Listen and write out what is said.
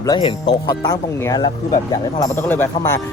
แล้วเห็นโต๊ะเขาตั้งตรงเนี้ยแล้วคือแบบอยากได้พาราบัตเตอร์ก็เลยแวะเข้ามา